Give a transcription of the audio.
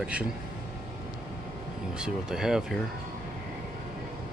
Section. You can see what they have here.